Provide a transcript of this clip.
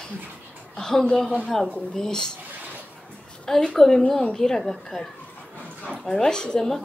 Aho ngaho ntabwo mbeshya, ariko bimwe wambwiraga kare wari washyizemo.